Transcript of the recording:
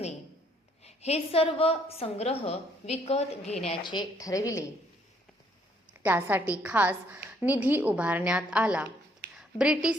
हे सर्व संग्रह विकत घेण्याचे ठरविले. त्यासाठी खास निधी उभारण्यात आला. ब्रिटिश.